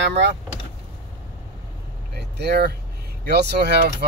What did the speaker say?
Camera right there. You also have